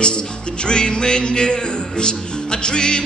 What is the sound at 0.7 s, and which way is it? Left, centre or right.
Music, left.